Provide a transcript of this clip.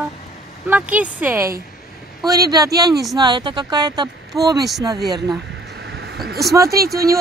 Ma chi sei? Ой, ребят, я не знаю, это какая-то помесь, наверное. Смотрите, у него.